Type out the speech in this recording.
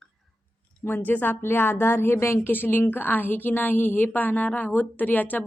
म्हणजेच आपले आधार हे बँकेशी लिंक आहे की नाही हे पाहणार आहोत. तर याच्या.